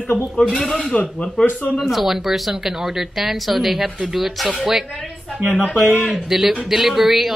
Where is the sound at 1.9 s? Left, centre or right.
Centre.